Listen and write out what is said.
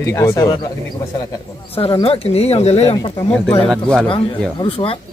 Jadi saran wak kini ke masyarakat ko? Saran wak kini yang jelas yang pertamo buah yang terserang harus wak.